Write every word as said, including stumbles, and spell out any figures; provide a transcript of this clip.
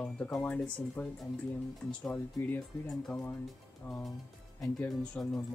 Uh, the command is simple: npm install P D F kit and command uh, npm install node.